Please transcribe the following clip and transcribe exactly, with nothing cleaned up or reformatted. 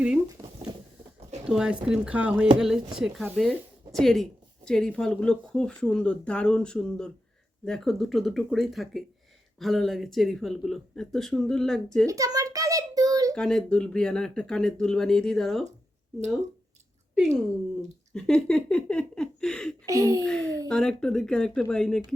Cream. তো ice cream খাওয়া হয়ে গেলে সে খাবে চেরি। চেরি ফলগুলো খুব সুন্দর, দারুণ সুন্দর। দেখো দুটো দুটো করেই থাকে, ভালো লাগে চেরি ফলগুলো, এত সুন্দর লাগছে। এটা আমার কানের দুল। কানের দুল, ব্রিয়ানা একটা কানের দুল বানিয়ে দিই, দাঁড়াও, নাও, টিং। আর একটা দেখি, আর একটা পাই নাকি।